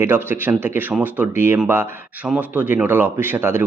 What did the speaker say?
Head of section থেকে সমস্ত DM বা সমস্ত যে নোডাল অফিসার তাদের।